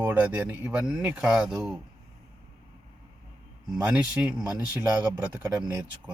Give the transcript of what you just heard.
అది అని ఇవన్నీ కాదు. మనిషి మనిషిలాగా బ్రతకడం నేర్చుకో.